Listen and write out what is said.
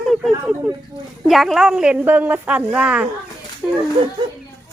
อยากลองเล่นเบิงว่าสั่นว่า